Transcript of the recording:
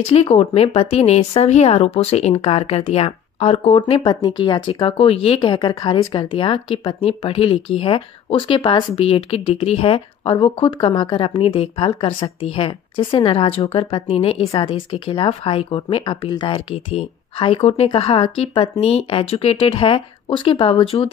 निचली कोर्ट में पति ने सभी आरोपों से इनकार कर दिया और कोर्ट ने पत्नी की याचिका को ये कहकर खारिज कर दिया कि पत्नी पढ़ी लिखी है, उसके पास बीएड की डिग्री है और वो खुद कमाकर अपनी देखभाल कर सकती है, जिससे नाराज होकर पत्नी ने इस आदेश के खिलाफ हाई कोर्ट में अपील दायर की थी। हाई कोर्ट ने कहा कि पत्नी एजुकेटेड है, उसके बावजूद।